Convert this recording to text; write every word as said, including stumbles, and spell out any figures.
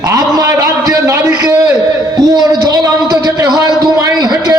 আপনার রাজ্যে নারীকে কুয়োর জল আনতে যেতে হয় দু মাইল হেঁটে।